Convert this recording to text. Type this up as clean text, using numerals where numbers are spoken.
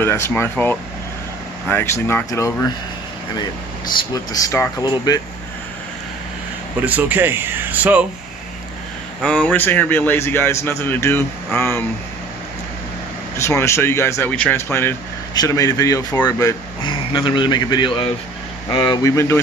That's my fault. I actually knocked it over and it split the stalk a little bit, but it's okay. So we're sitting here being lazy, guys. Nothing to do. Just want to show you guys that we transplanted. Should have made a video for it, but nothing really to make a video of. We've been doing